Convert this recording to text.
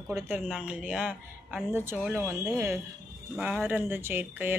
கொடுத்துருந்தாங்க இல்லையா, அந்த சோளம் வந்து மகரந்த சேர்க்கை.